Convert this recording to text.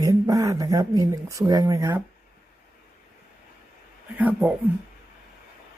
เหรียญบาทนะครับ มีหนึ่งเฟืองนะครับ นะครับผม